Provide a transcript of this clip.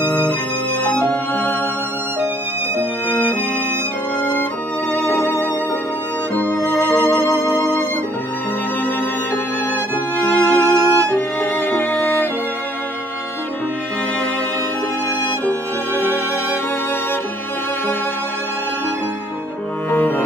(no speech)